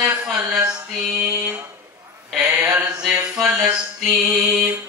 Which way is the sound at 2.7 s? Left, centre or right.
Centre.